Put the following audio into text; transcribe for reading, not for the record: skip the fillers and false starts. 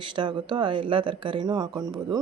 ಇಷ್ಟ ಆಗುತ್ತೋ ಆ ಎಲ್ಲ ತರಕಾರಿನೂ ಹಾಕೊಳ್ಬೋದು.